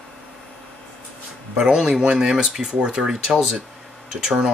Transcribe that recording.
But only when the MSP430 tells it to turn